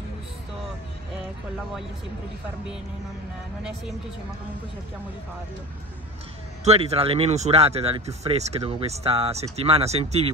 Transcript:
Giusto, con la voglia sempre di far bene, non è semplice, ma comunque cerchiamo di farlo. Tu eri tra le meno usurate, tra le più fresche dopo questa settimana, sentivi